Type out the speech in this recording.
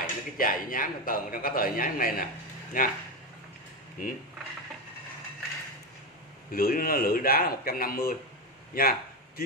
Mấy cái chài nhám cái tờ trong cái tờ nhám này nè nha. Ừ. Lưỡi nó lưỡi đá 150 nha.